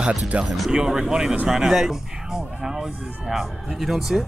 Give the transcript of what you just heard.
I had to tell him. You're recording this right now. How is this how? You don't see it?